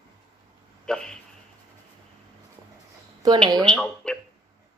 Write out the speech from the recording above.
ตัวไหนอะ 27